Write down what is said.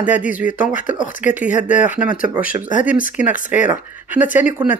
عندها 18. واحد الأخت قالت لي هاد حنا ما نتبعوش، هذه مسكينه صغيرة، حنا تاني كنا.